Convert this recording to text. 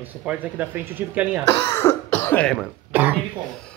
Os suportes aqui da frente eu tive que alinhar. É, mano. Não teve como.